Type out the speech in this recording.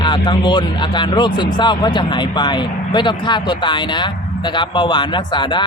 กังวล อาการโรคซึมเศร้าก็จะหายไป ไม่ต้องฆ่าตัวตายนะครับเบาหวานรักษาได้